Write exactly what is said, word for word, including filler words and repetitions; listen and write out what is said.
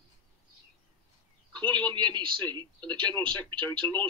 Calling on the N E C and the General Secretary to launch.